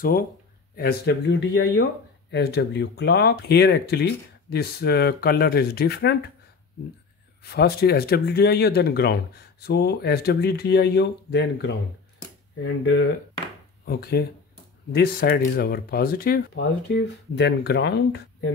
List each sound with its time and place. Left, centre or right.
0.7 s speech: left
7.4 s speech: left